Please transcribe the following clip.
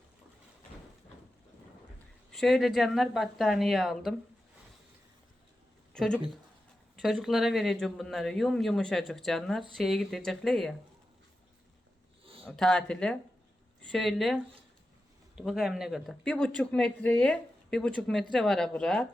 Şöyle canlar battaniye aldım. Çocuklara vereceğim bunları. Yumuşacık canlar. Şeye gidecekler ya. Tatile. Şöyle. Dur bakayım ne kadar. 1,5 metreye 1,5 metre var ha.